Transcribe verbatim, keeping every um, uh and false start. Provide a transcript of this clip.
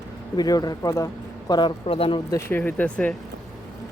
ভিডিওটার কথা করার প্রধান উদ্দেশ্য হইতেছে।